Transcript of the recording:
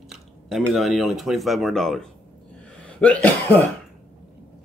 That means I need only 25 more dollars.